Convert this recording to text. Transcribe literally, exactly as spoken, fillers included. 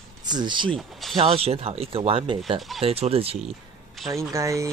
仔细挑选好一个完美的推出日期。那应该。